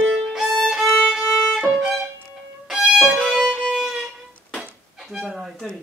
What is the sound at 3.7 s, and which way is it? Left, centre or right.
Music, centre.